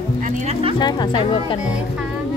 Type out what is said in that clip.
อันนี้นะคะ ใช่ค่ะ ใส่รวมกัน เลยค่ะ